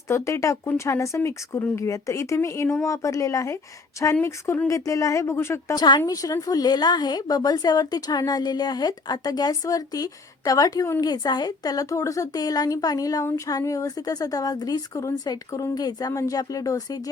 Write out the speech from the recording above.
तो ते टाकून छान असं मिक्स करून घेऊया. तर इथे मी इनो वापरलेला आहे, छान मिक्स करून घेतलेला आहे. बघू शकता, छान मिश्रण फुललेलं आहे, बबल्स यावरती छान आलेले आहेत. आता गॅसवरती तवा ठेवून घ्यायचा आहे. त्याला थोडंसं तेल आणि पाणी लावून छान व्यवस्थित असा तवा ग्रीस करून सेट करून घ्यायचा, म्हणजे आपले डोसे जे